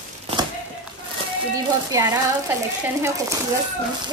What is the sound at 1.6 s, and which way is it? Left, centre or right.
A woman's voice, centre.